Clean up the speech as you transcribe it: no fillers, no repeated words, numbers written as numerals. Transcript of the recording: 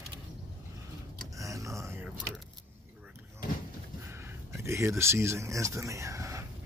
And I'm gonna put it directly on. I can hear the seasoning instantly.